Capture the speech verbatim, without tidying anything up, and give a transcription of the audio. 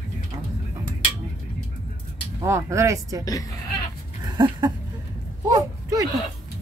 О, здрасте. О, что это?